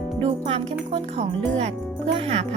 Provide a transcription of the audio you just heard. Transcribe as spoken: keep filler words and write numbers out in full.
ดูความเข้มข้นของเลือดเพื่อหา